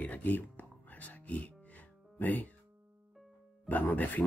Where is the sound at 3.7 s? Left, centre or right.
Left.